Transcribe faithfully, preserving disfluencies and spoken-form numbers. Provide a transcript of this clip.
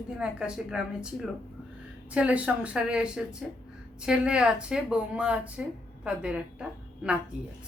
দিন একা সে গ্রামে ছিল, ছেলের সংসারে এসেছে, ছেলে আছে, বৌমা আছে, তাদের একটা নাতি আছে।